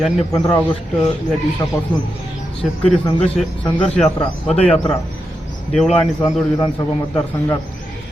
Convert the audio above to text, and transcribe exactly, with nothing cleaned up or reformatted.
यांनी पंधरा ऑगस्ट या दिवसापासून शेतकरी संघर्ष संघर्ष यात्रा, पदयात्रा देवळा आणि चांदवड विधानसभा मतदारसंघात.